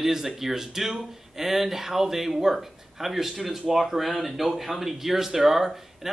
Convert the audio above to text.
It is that gears do and how they work. Have your students walk around and note how many gears there are and